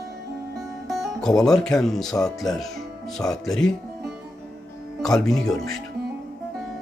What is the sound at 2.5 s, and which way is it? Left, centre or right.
Music, centre.